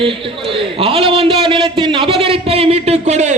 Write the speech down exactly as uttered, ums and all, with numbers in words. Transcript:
ஆளவந்தார் நிலத்தின் அபகரிப்பை மீட்டுக் கொடு.